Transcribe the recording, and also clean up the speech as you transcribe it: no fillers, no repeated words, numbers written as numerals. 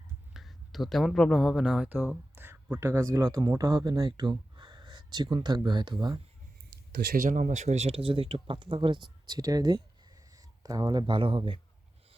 তো তেমন প্রবলেম হবে না, হয়তো ভুট্টা গাছগুলো অত মোটা হবে না, একটু চিকন থাকবে হয়তো বা। তো সেই জন্য আমরা সরিষাটা যদি একটু পাতলা করে ছিটিয়ে দিই তাহলে ভালো হবে।